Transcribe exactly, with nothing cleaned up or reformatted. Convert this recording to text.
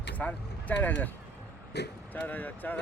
সাড়ে চার হাজার। চার হাজার, চার।